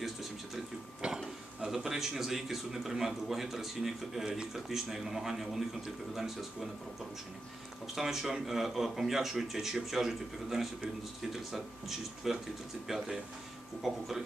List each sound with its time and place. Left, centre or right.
1.0 s a sound: centre
1.7 s a man's voice: centre
7.9 s a man's voice: centre